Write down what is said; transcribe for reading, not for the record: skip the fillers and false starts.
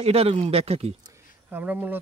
এটার ব্যাখ্যা কি? আমরা মূলত।